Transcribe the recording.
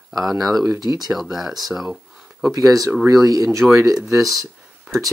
now that we've detailed that. So hope you guys really enjoyed this particular.